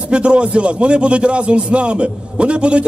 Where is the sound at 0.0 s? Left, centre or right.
Right.